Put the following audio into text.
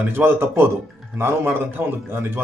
ನಿಜವಾದ ತಪ್ಪು ಅದು. ನಾನು ಮಾಡಿದಂಥ ಒಂದು ನಿಜವಾದ.